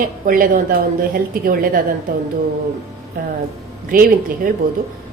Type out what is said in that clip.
ಒಳ್ಳೆಯದು ಅಂತ ಒಂದು ಹೆಲ್ತಿಗೆ ಒಳ್ಳೆಯದಾದಂಥ ಒಂದು ಗ್ರೇವಿ ಅಂತಲೇ ಹೇಳ್ಬೋದು.